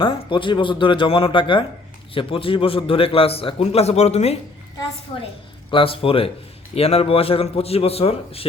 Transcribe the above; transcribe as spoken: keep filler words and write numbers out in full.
না, পঁচিশ বছর ধরে জমানো টাকা। সে পঁচিশ বছর ধরে ক্লাস, কোন ক্লাসে পড়ো তুমি? ক্লাস ফোরে। ক্লাস ফোরে। ইয়ানার বয়স এখন পঁচিশ বছর। সে।